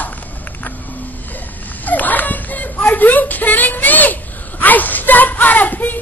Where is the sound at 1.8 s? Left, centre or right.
Left.